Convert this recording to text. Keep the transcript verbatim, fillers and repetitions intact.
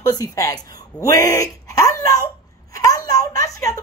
Pussy packs. Wig. Hello. Hello. Now she got the